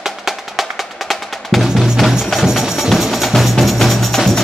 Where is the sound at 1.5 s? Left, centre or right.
Centre.